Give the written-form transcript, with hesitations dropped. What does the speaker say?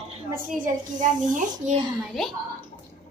मछली जल की रानी है ये हमारे।